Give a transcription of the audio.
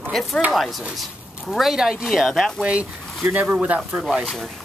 it fertilizes. Great idea. That way you're never without fertilizer.